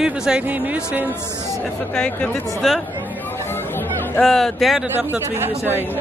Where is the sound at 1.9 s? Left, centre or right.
Centre.